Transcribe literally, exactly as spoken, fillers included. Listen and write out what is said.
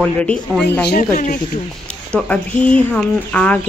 Already online ही कर चुकी थी। तो अभी हम आ गए।